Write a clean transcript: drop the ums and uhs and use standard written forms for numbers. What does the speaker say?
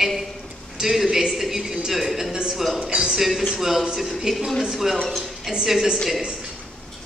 And do the best that you can do in this world and serve this world, serve the people in this world, and serve this earth.